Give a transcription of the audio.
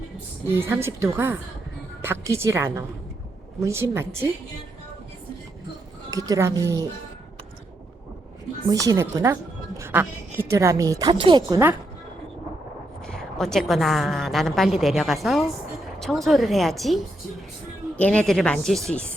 이 30도가 바뀌질 않아. 문신 맞지? 귀뚜라미 문신했구나? 아, 귀뚜라미 타투했구나? 어쨌거나 나는 빨리 내려가서 청소를 해야지 얘네들을 만질 수 있어.